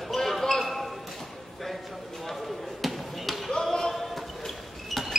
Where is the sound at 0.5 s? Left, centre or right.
Centre.